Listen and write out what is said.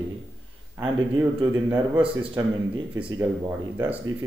And give to the nervous system in the physical body. Thus, the